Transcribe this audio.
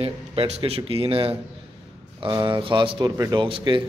Pets के शौकीन हैं, ख़ास तौर पे डॉग्स के।